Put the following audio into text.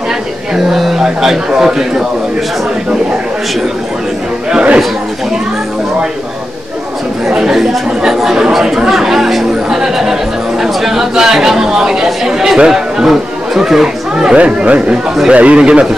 And I picked up a respectable check. Nice. Money come in the mail. And sometimes it'll be $25, sometimes it'll be $125. Yeah. But it's okay. Yeah, right. Yeah, you didn't get nothing.